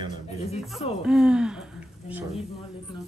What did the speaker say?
Is it so? Then I need more lip.